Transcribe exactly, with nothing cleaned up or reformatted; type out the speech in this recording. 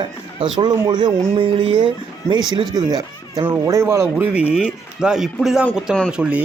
அதை சொல்லும் பொழுதே உண்மையிலேயே மெய் சிலிர்க்குதுங்க. தன்னோட உடைவாளை உருவி தான் இப்படி தான் குத்தணும்னு சொல்லி.